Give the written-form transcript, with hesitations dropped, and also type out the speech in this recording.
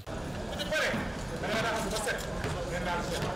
Ku ci pare da ngay raxasu ba set ngeen laal gel.